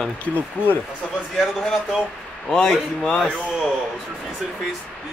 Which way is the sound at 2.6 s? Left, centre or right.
Centre.